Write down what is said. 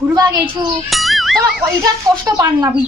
ঘুরবা গেছু, তোমা এটা কষ্ট পান না।